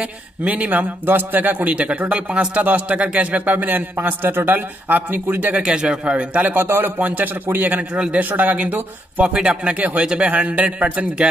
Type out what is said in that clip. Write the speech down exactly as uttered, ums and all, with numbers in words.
Minimum দশ টাকা কুড়ি টাকা, টোটাল পাঁচটা দশ টাকার ক্যাশব্যাক পাবেন অ্যান্ড পাঁচটা টোটাল আপনি কুড়ি টাকার ক্যাশব্যাক পাবেন। তাহলে কত হলো? পঞ্চাশ আর কুড়ি, এখানে টোটাল দেড়শো টাকা কিন্তু প্রফিট আপনাকে হয়ে যাবে হান্ড্রেড পার্সেন্ট।